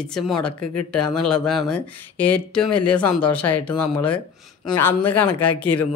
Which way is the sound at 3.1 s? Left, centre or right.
Centre.